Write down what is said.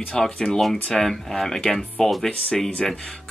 Targeting long term again for this season.